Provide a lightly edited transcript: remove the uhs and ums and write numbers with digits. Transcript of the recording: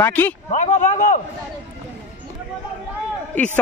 बाकी भागो भागो। इस।